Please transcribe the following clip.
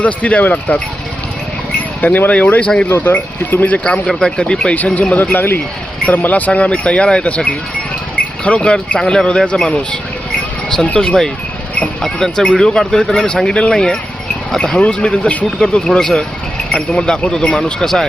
जबरदस्ती द्यावे लागतात. त्यांनी मला एवढंही सांगितलं होतं की तुम्ही जे काम करताय, कधी पैशांची मदत लागली तर मला सांगा, मी तयार आहे त्यासाठी. खरोखर चांगल्या हृदयाचा माणूस संतोषभाई. आता त्यांचा व्हिडिओ काढतो हे त्यांना मी सांगितलेलं नाही आहे. आता हळूच मी त्यांचा शूट करतो थोडंसं आणि तुम्हाला दाखवतो तो माणूस कसा आहे.